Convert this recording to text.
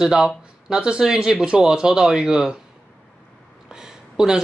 刀。那这次运气不错，抽到一个不能。